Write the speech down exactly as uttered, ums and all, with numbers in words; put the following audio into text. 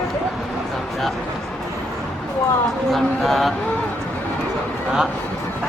감사합니다. 감사합니다. 감사합니다.